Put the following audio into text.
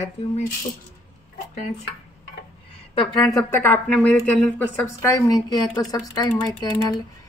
हूँ मैं इसको फ्रेंड्स। तो फ्रेंड्स, अब तक आपने मेरे चैनल को सब्सक्राइब नहीं किया तो subscribe my channel.